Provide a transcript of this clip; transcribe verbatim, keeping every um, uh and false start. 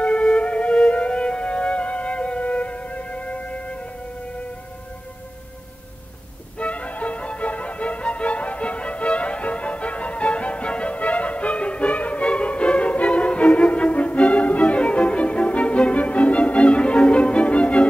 (no speech)